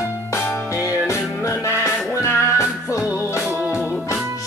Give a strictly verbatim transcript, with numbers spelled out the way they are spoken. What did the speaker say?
And in the night when I'm full,